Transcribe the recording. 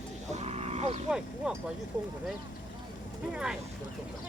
เอากล้วยหัวข่อยอยู่ทงพุ่นเด้ ง่าย